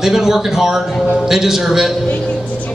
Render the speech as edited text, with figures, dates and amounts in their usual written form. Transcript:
They've been working hard. They deserve it.